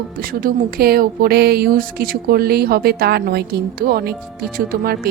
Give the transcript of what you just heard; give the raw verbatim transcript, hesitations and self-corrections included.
শুধু মুখে ওপরে ইউজ কিছু করলেই হবে তা নয়, কিন্তু অনেক কিছু তোমার।